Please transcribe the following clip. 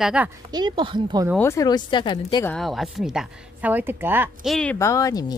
특가가 1번 번호 새로 시작하는 때가 왔습니다. 4월 특가 1번입니다.